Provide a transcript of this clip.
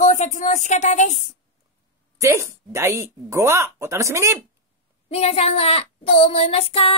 考察の仕方です。ぜひ、第5話お楽しみに。皆さんはどう思いますか？